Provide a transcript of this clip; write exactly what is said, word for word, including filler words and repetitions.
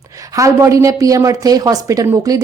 હાલ બોડીને પીએમ અર્થે હોસ્પિટલ મોકલી.